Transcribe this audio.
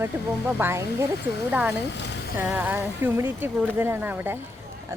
അങ്ങോട്ട് പോകുമ്പോൾ ഭയങ്കര ചൂടാണ്, ഹ്യൂമിഡിറ്റി കൂടുതലാണ് അവിടെ.